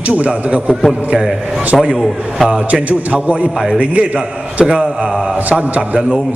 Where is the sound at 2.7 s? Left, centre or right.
Right.